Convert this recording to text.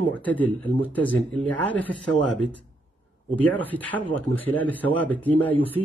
المعتدل المتزن اللي عارف الثوابت وبيعرف يتحرك من خلال الثوابت لما يفيد.